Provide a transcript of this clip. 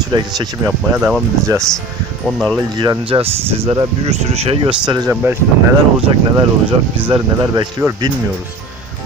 Sürekli çekim yapmaya devam edeceğiz. Onlarla ilgileneceğiz. Sizlere bir sürü şey göstereceğim. Belki de neler olacak, neler olacak, bizleri neler bekliyor bilmiyoruz.